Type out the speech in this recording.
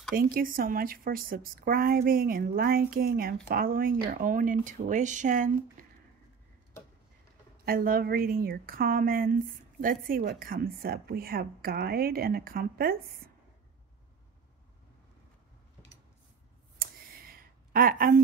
Thank you so much for subscribing and liking and following your own intuition. I love reading your comments. Let's see what comes up. We have guide and a compass. I'm